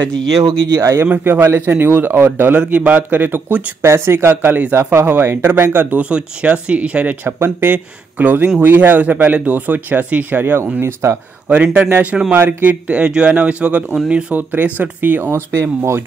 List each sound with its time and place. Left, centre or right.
0.7 s speech: right
1.0 s speech: right
2.6 s speech: centre
3.8 s speech: right
7.3 s speech: right
11.4 s speech: centre
12.4 s speech: right
15.5 s speech: right